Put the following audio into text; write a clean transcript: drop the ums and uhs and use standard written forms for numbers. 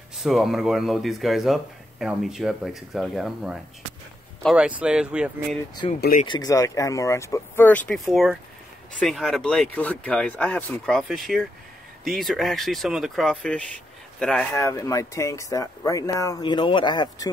So I'm gonna go ahead and load these guys up, and I'll meet you at Blake's Exotic Animal Ranch. All right, Slayers, we have made it to Blake's Exotic Animal Ranch. But first, before saying hi to Blake, look guys, I have some crawfish here. These are actually some of the crawfish that I have in my tanks that right now, you know what, I have too